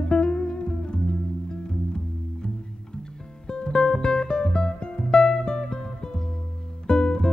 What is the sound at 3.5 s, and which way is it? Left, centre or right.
Music, left.